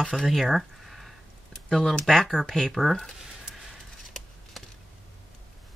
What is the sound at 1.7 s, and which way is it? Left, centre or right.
Speech, centre.